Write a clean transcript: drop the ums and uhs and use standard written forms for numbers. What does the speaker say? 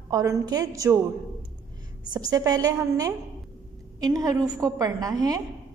और उनके जोड़। सबसे पहले हमने इन हरूफ को पढ़ना है।